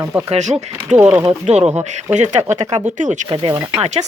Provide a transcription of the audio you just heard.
Вам покажу. Дорого, дорого. Ось отака бутилочка, де вона? А, час.